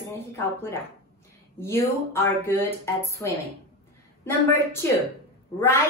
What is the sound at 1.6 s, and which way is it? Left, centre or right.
A woman's voice, centre.